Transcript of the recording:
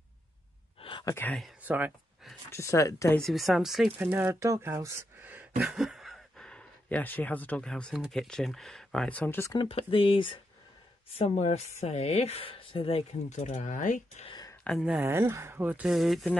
Okay, sorry. Just Daisy was sound asleep in her doghouse. Yeah, she has a doghouse in the kitchen. Right, so I'm just going to put these somewhere safe so they can dry. And then we'll do the